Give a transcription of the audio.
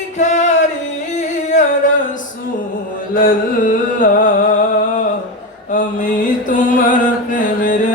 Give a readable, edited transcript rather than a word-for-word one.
ভিখারি ইয়া রাসূলুল্লাহ, আমি তোমার প্রেমের।